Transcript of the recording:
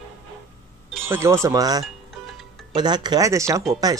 会给我什么啊？我的可爱的小伙伴。